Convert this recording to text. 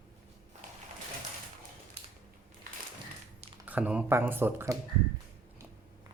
ขนมปังสดครับ